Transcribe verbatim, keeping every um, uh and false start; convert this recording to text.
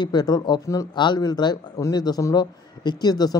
Petrol optional all wheel drive उन्नीस दशमलव इक्कीस दशमलव।